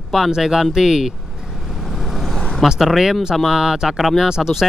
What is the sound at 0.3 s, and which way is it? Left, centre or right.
Speech, centre.